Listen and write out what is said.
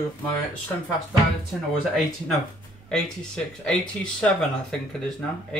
My Slimfast dieting, or was it 80? No, 86, 87 I think it is now.